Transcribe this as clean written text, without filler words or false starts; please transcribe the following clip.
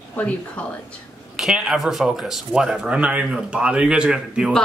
What do you call it? Can't ever focus. Whatever. I'm not even going to bother. You guys are going to have to deal with